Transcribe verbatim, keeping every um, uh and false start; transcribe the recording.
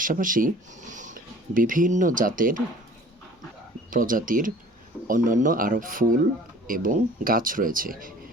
পাশাপাশি বিভিন্ন জাতের প্রজাতির অন্যান্য আরও ফুল এবং গাছ রয়েছে।